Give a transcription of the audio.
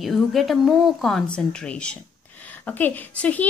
You get a more concentration. Okay, so here.